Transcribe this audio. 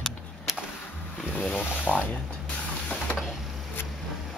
Be a little quiet.